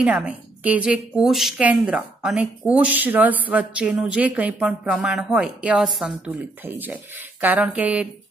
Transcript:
પરિણામે કે જે કોષ કેન્દ્ર અને કોષ રસ વચ્ચેનું જે કંઈ પણ પ્રમાણ હોય એ અસંતુલિત થઈ જાય, કારણ કે